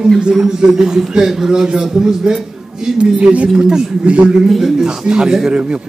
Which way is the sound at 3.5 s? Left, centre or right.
Centre.